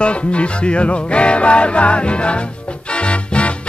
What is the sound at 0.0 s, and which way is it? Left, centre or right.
Music, left.